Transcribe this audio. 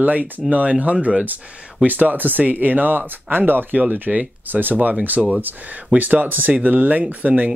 Late 900s, we start to see in art and archaeology, so surviving swords, we start to see the lengthening